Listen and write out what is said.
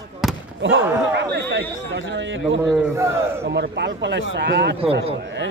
ओहो, राम्रो spike Jersey number 1 को नम्बर पाल्पालाई 7 है।